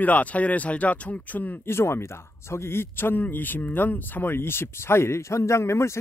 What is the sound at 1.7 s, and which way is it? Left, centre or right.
Speech, left.